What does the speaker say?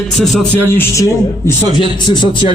Socjaliści i sowieccy socjaliści.